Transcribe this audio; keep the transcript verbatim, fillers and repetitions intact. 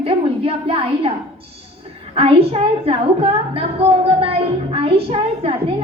ते मुलगी आपल्या आईला. आई, शाळेत जाऊ का? नको ग बाई. आई, शाळेत जाते.